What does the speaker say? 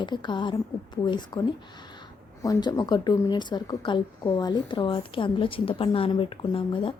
కారం, ఉప్పు వేసుకొని కొంచెం ఒక 2 మినిట్స్ వరకు కలుపుకోవాలి. తర్వాతకి అందులో చింతపండు నానబెట్టుకున్నాం కదా.